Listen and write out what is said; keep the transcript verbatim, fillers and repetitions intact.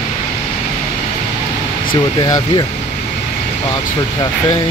See what they have here. Oxford Cafe.